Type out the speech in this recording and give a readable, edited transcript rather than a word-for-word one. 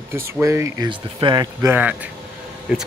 This way is the fact that it's